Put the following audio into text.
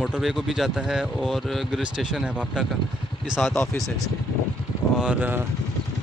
Motorway को भी जाता है और ग्रिड स्टेशन है वापडा का, ये साथ ऑफिस है इसके। और।